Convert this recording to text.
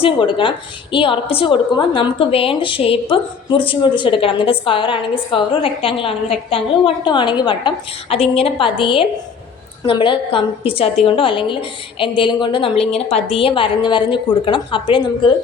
കൊടുക്കണം. ഈ ഉറപ്പിച്ച് കൊടുക്കുമ്പോൾ നമുക്ക് വേണ്ട ഷേപ്പ് മുറിച്ച് മുറിച്ചെടുക്കണം. എന്നിട്ട് സ്ക്വയർ ആണെങ്കിൽ സ്ക്വയർ, റെക്റ്റാങ്കിൾ ആണെങ്കിൽ റെക്റ്റാങ്കിൾ, വട്ടമാണെങ്കിൽ വട്ടം. അതിങ്ങനെ പതിയെ നമ്മൾ പിച്ചാത്തി കൊണ്ടോ അല്ലെങ്കിൽ എന്തെങ്കിലും കൊണ്ടോ നമ്മളിങ്ങനെ പതിയെ വരഞ്ഞ് വരഞ്ഞ് കൊടുക്കണം. അപ്പോഴേ നമുക്ക്.